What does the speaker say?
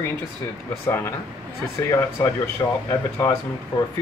Interested, Lasana, to see outside your shop advertisement for a